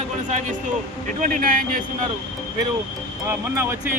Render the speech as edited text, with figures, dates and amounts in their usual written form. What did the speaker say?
కొనసాగిస్తూ ఎటువంటి న్యాయం చేస్తున్నారు? మీరు మొన్న వచ్చి.